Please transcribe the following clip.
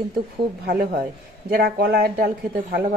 কিন্তু খুব ভালো হয়। যারা কলাইয়ের ডাল খেতে ভালোবাসে।